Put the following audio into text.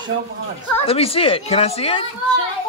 Let me see it. Can I see it?